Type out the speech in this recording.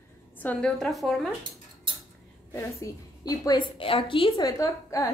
Son de otra forma, pero sí. Y pues aquí se ve toda.